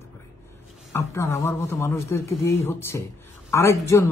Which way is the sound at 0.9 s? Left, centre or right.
Centre.